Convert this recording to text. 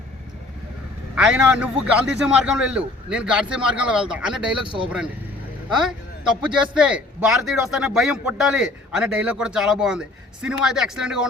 ఆయన నువ్వు గాంధీజీ మార్గంలో వెళ్ళు, నేను గాడ్సే మార్గంలో వెళ్తా అనే డైలాగ్ సూపర్ అండి. తప్పు చేస్తే భారతీయుడు వస్తానే భయం పుట్టాలి అనే డైలాగ్ కూడా చాలా బాగుంది. సినిమా అయితే ఎక్సలెంట్గా.